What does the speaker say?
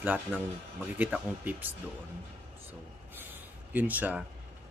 Lahat ng makikita kong tips doon. So, yun siya.